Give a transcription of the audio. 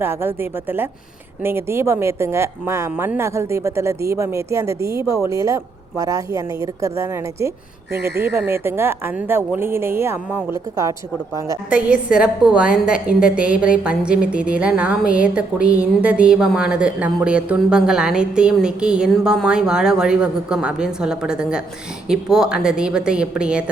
அகல் தீபத்தில் நீங்கள் தீபம் ஏற்றுங்க. மண் அகல் தீபத்தில் தீபம் ஏற்றி அந்த தீப ஒளியில் வராகி அன்னை இருக்கிறதா நினச்சி நீங்கள் தீபம் ஏற்றுங்க. அந்த ஒளியிலேயே அம்மா உங்களுக்கு காட்சி கொடுப்பாங்க. அத்தகைய சிறப்பு வாய்ந்த இந்த தேய்பிறை பஞ்சமி திதியில் நாம் ஏற்றக்கூடிய இந்த தீபமானது நம்முடைய துன்பங்கள் அனைத்தையும் நீக்கி இன்பமாய் வாழ வழிவகுக்கும் அப்படின்னு சொல்லப்படுதுங்க. இப்போது அந்த தீபத்தை எப்படி ஏற்றலாம்?